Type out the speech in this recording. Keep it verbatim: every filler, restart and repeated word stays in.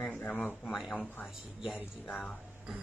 Ƙaramar hukumar 'Yan Kwashi, jihar Jigawa.